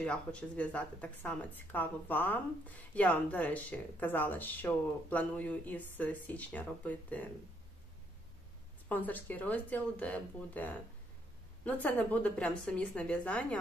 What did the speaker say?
Я хочу зв'язати, так само цікаво вам. Я вам, до речі, казала, що планую із січня робити спонсорський розділ, де буде. Ну, це не буде прям сумісне в'язання.